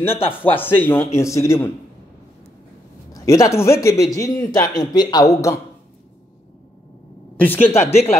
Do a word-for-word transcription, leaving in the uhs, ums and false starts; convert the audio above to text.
Nan ta froissé yon, yon série de moun. Yo ta trouvé que Bedjine ta un peu arrogant. Puisqu'il t'a déclaré.